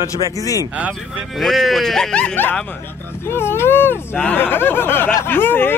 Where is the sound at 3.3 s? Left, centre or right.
Left.